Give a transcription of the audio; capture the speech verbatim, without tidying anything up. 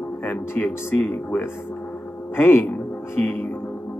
And T H C with pain, he